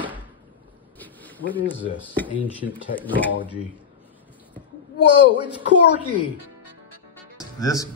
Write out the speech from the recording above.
What is this ancient technology? Whoa, it's Corky! This